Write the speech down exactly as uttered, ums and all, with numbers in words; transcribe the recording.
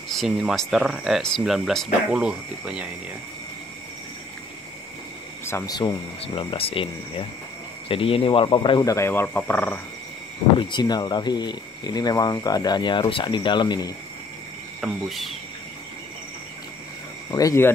SynMaster E sembilan belas dua puluh tipenya ini ya. Samsung sembilan belas in ya. Jadi ini wallpapernya udah kayak wallpaper original, tapi ini memang keadaannya rusak di dalam ini, tembus. Oke, jika